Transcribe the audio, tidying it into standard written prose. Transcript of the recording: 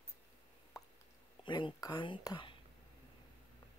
Le encanta.